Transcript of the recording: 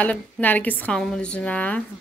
Gəlib Nərgiz xanımın üzünə.